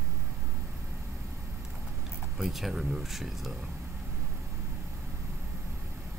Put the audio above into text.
Oh, you can't remove trees though.